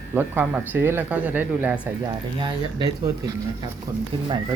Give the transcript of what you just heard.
ลดความอับชื้นแล้วก็จะได้ดูแลสายยาได้ง่ายได้ทั่วถึงนะครับขนขึ้นใหม่ก็